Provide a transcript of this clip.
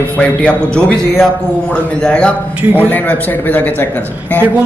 5T, आपको जो भी चाहिए आपको वो मॉडल मिल जाएगा। ऑनलाइन वेबसाइट पे जाके चेक कर सकते हैं।